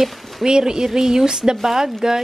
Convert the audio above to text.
We reuse the bag, guys.